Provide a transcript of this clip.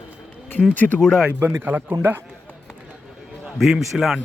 కించిత్ కూడా ఇబ్బంది కలగకుండా భీమశిల.